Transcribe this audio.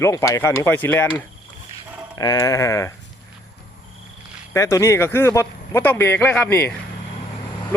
ลงไปครับนี่ค่อยสิแลน แต่ตัวนี้ก็คือบ่ต้องเบรกเลยครับนี่